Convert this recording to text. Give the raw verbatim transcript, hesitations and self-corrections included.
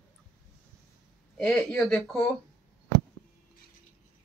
ए यो देखो।